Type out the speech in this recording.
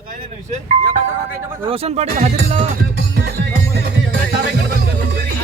रोशन पाटील, हजेरी लावा.